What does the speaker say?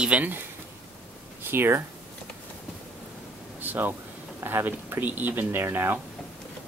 Even here. So I have it pretty even there now.